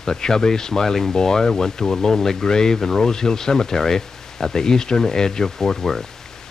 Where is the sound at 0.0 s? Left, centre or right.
Left.